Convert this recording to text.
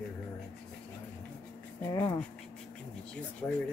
Give her exercise, huh? Yeah. She'll play with.